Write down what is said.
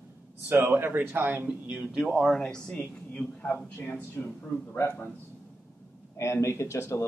So every time you do RNA-seq, you have a chance to improve the reference and make it just a little.